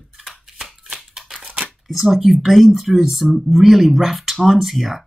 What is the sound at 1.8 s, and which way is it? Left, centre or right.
Speech, centre.